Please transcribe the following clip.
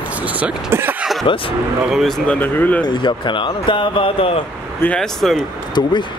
Hast du das gesagt? Was? Warum ist denn da in der Höhle? Ich hab keine Ahnung. Da war da. Wie heißt denn? Tobi?